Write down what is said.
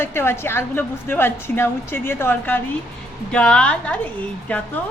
দেখতে পাচ্ছি, আরগুলো বুঝতে পারছি না। উচ্ছে দিয়ে তরকারি, ডাল, আর এইটা তো।